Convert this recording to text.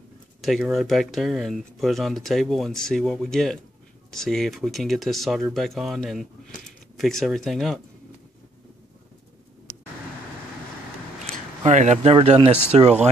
Take it right back there and put it on the table and see what we get. See if we can get this soldered back on and fix everything up. Alright, I've never done this through a